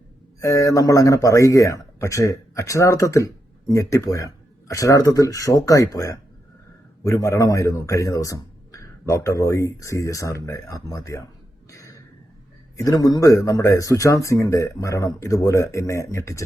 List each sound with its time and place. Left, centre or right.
0.3 s speech: left
11.7 s a sound: left
12.7 s speech: left